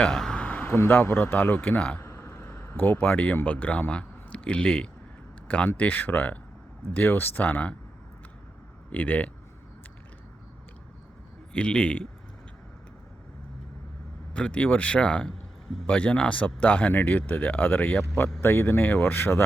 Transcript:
ಕುಂದಾಪುರ ತಾಲೂಕಿನ ಗೋಪಾಡಿ ಎಂಬ ಗ್ರಾಮ. ಇಲ್ಲಿ ಕಾಂತೇಶ್ವರ ದೇವಸ್ಥಾನ ಇದೆ. ಇಲ್ಲಿ ಪ್ರತಿ ವರ್ಷ ಭಜನಾ ಸಪ್ತಾಹ ನಡೆಯುತ್ತದೆ. ಅದರ 75ನೇ ವರ್ಷದ.